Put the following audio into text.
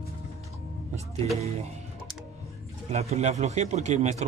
La aflojé porque me estorbó.